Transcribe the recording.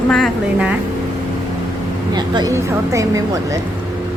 มากเลยนะ เนี่ยเก้าอี้เขาเต็มไปหมดเลย